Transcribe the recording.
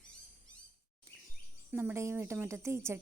നമ്മുടെ ഈ വീട്ടുമുറ്റത്ത് ഈ ചട്ടി.